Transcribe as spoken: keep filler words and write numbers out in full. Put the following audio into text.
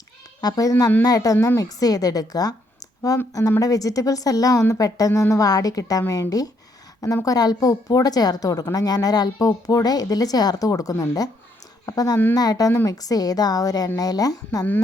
അപ്പോൾ ഇത് നന്നായിട്ടൊന്ന് മിക്സ് ചെയ്തെടുക്കുക. അപ്പം നമ്മുടെ വെജിറ്റബിൾസ് എല്ലാം ഒന്ന് പെട്ടെന്നൊന്ന് വാടി കിട്ടാൻ വേണ്ടി നമുക്കൊരല്പം ഉപ്പൂടെ ചേർത്ത് കൊടുക്കണം. ഞാനൊരല്പം ഉപ്പൂടെ ഇതിൽ ചേർത്ത് കൊടുക്കുന്നുണ്ട്. അപ്പോൾ നന്നായിട്ടൊന്ന് മിക്സ് ചെയ്ത് ആ ഒരു എണ്ണയിൽ നന്നായി.